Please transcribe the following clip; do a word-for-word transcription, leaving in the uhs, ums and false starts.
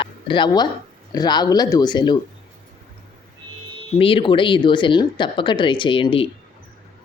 రవ్వ రాగుల దోశలు. మీరు కూడా ఈ దోశలను తప్పక ట్రై చేయండి.